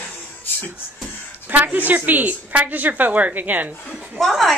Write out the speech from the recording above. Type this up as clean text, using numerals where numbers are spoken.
Practice your feet. Practice your footwork again. Why?